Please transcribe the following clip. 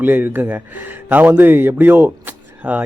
இருக்குங்க. நான் வந்து எப்படியோ.